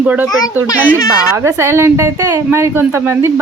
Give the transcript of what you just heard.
గొడవ పెడుతుంటారు. బాగా సైలెంట్ అయితే మరి కొంతమంది.